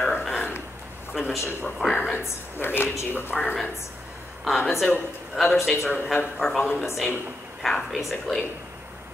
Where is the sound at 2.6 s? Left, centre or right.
Left.